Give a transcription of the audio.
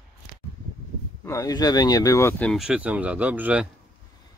No i żeby nie było tym mszycom za dobrze,